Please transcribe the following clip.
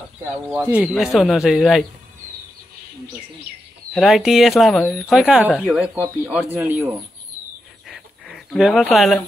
यस्तो हुँदो रहेछ राइट। राइटी यसलाई खै कहाँ त? कपी हो भाइ, कपी, ओरिजिनल यो हो। भेपर।